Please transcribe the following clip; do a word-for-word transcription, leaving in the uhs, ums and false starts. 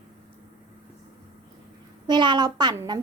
เวลาเราปั่นน้ำ